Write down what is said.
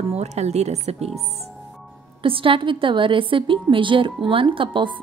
More healthy recipes. To start with our recipe, measure 1 cup of